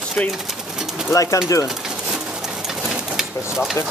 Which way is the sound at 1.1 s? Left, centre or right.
Left.